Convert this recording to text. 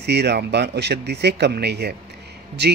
रामबाण औषधि से कम नहीं है। जी।